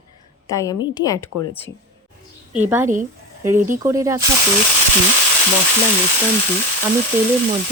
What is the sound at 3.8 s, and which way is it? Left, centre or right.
Speech, centre.